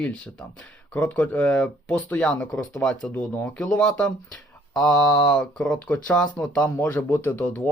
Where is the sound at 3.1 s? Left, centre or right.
Left.